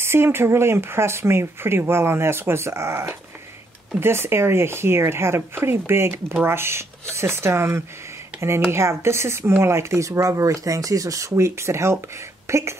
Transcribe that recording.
Seemed to really impress me pretty well on this was this area here. It had a pretty big brush system, and then you have, this is more like these rubbery things. These are sweeps that help pick